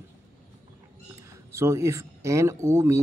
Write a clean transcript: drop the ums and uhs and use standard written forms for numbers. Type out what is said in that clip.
So if NO means